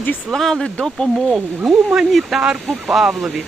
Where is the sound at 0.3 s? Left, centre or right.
Centre.